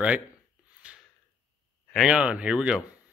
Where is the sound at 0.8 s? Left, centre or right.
Centre.